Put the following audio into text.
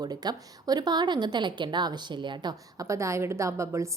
കൊടുക്കാം. ഒരുപാട് അങ്ങ് തിളയ്ക്കേണ്ട ആവശ്യമില്ല കേട്ടോ. അപ്പോൾ ദാ ഇവിടെ ദാ ബബിൾസ്.